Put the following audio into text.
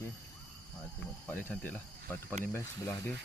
Tengok tempat dia cantik lah. Lepas tu paling best sebelah dia.